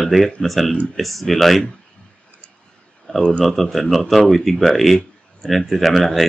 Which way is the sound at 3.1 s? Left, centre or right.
Left.